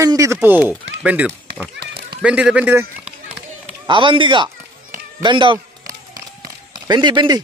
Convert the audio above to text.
Bend ചെയ്ത് പോ, bend ചെയ്ത്, ബെൻഡ് ചെയ്ത്, ബെൻഡ് ചെയ്ത്. Avantika, bend down, bend bend.